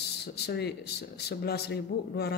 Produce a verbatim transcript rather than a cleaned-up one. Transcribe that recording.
sebelas ribu dua ratus.